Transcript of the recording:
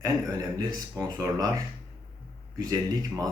En önemli sponsorlar güzellik.